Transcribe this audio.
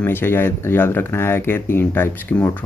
हमेशा याद रखना है कि तीन टाइप्स की मोटर।